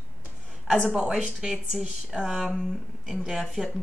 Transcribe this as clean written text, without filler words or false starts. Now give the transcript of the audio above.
Also bei euch dreht sich in der vierten